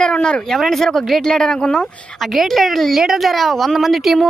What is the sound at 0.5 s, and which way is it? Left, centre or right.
Speech, centre.